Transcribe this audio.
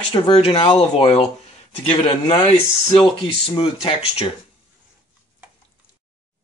Extra virgin olive oil to give it a nice silky smooth texture.